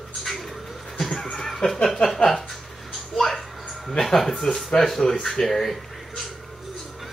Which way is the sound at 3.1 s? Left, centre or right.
Centre.